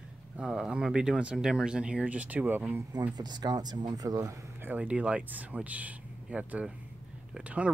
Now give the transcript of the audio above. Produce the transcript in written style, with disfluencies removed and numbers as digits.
I'm going to be doing some dimmers in here, just two of them, one for the sconce and one for the LED lights, which you have to do a ton of